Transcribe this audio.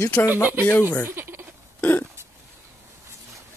You're trying to knock me over.